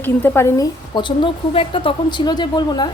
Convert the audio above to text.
কিনতে পারিনি, পছন্দ খুব একটা তখন ছিল যে বলবো না।